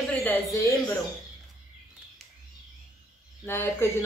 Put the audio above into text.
E dezembro, na época de